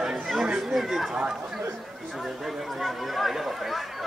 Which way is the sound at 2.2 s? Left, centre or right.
Centre.